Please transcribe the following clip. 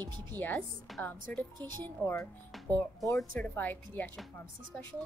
APPS certification, or Board Certified Pediatric Pharmacy Specialist.